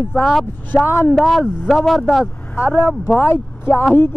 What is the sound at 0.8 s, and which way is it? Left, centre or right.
Speech, left.